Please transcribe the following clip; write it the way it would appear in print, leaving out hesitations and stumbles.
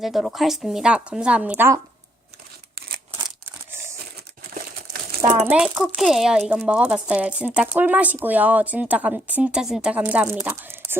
만들도록 하겠습니다. 감사합니다. 그 다음에 쿠키예요. 이건 먹어봤어요. 진짜 꿀맛이고요. 진짜 진짜 진짜 감사합니다.